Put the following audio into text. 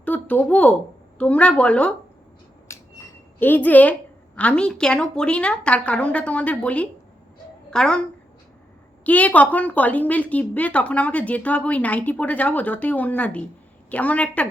তো তবুও তোমরা বলো, এই যে আমি কেন পরি না তার কারণটা তোমাদের বলি। কারণ কে কখন কলিং বেল টিপবে তখন আমাকে যেতে হবে, ওই নাইটি পরে যাবো, যতই ওড়না দিই কেমন একটা।